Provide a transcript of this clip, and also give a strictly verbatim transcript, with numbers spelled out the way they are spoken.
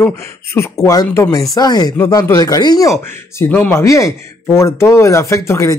Sus cuantos mensajes, no tanto de cariño, sino más bien por todo el afecto que le